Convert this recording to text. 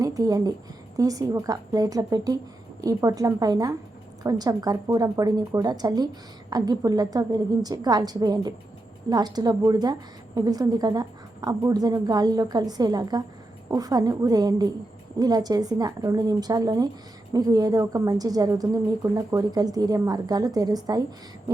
తీయండి. తీసి ఒక ప్లేట్లో పెట్టి ఈ పొట్లం పైన కొంచెం కర్పూరం పొడిని కూడా చల్లి అగ్గిపుల్లతో వెలిగించి కాల్చివేయండి. లాస్ట్లో బూడిద మిగులుతుంది కదా, ఆ బూడిదను గాలిలో కలిసేలాగా ఉఫ్ అని ఊదేయండి. ఇలా చేసిన 2 నిమిషాల్లోనే మీకు ఏదో ఒక మంచి జరుగుతుంది. మీకున్న కోరికలు తీరే మార్గాలు తెరుస్తాయి.